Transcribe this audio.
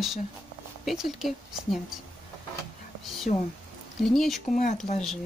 Наши петельки снять. Все, линеечку мы отложили.